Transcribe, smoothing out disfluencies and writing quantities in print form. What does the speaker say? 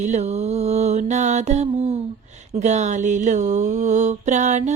నాదము, గాలిలో ప్రాణ.